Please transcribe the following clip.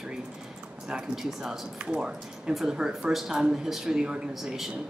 Back in 2004. And for the first time in the history of the organization,